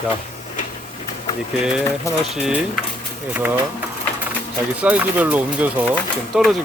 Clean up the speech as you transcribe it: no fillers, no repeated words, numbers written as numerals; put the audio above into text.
자, 이렇게 하나씩 해서 자기 사이즈별로 옮겨서 지금 떨어지고.